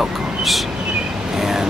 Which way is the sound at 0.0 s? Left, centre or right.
Centre.